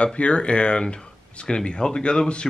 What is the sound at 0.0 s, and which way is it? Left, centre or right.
Speech, left.